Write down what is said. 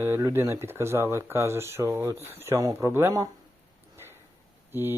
Людина підказала, каже, що от в цьому проблема. І